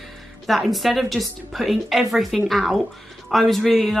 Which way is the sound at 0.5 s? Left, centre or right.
Centre.